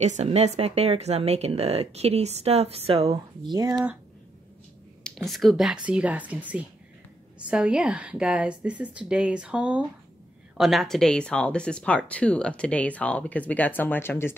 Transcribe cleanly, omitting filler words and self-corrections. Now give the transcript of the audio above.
It's a mess back there because I'm making the kitty stuff. So yeah, let's go back so you guys can see. So yeah, guys, this is today's haul. Or not today's haul. This is part 2 of today's haul because we got so much. I'm just